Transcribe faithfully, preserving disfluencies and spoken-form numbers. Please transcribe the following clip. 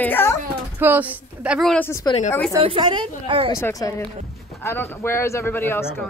Who else? Everyone else is splitting up. Are we so excited? All right. We're so excited. I don't know. Where is everybody else going?